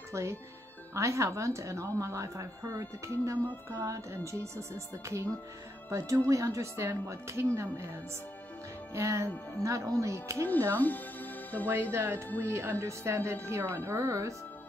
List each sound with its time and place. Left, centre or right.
0.1 s a woman's voice: right
8.9 s a woman's voice: right
10.7 s speech: left
11.9 s a woman's voice: right